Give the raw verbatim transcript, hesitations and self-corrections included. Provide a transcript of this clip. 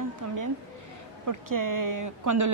También, porque cuando